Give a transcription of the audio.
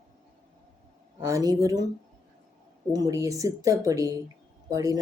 அனைவரும் உம்முடைய சித்தப்படி வழி.